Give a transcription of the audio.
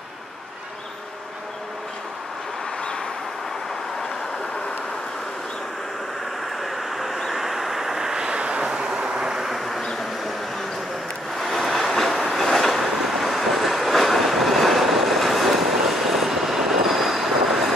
(no speech)